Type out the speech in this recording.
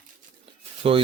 So.